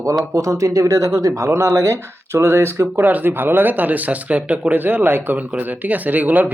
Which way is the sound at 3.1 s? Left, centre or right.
Right.